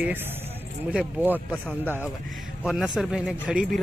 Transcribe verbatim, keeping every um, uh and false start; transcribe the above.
मुझे बहुत पसंद आया हुआ है। और नसर भाई ने घड़ी भी।